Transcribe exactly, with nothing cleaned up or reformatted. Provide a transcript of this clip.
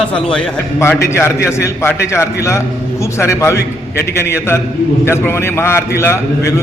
चालू आहे. पहाटेची आरती असेल, पहाटेच्या आरतीला खूप सारे भाविक या ठिकाणी येतात. त्याचप्रमाणे महाआरतीला वेगवेगळ्या.